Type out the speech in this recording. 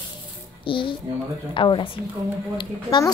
Y ahora sí. Vamos.